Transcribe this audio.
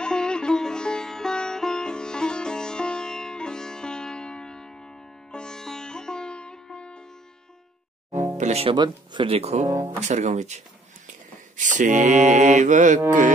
पहले शब्द, फिर देखो सरगम विच। सेवक।